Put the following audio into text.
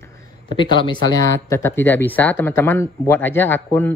Tapi kalau misalnya tetap tidak bisa, teman-teman buat aja akun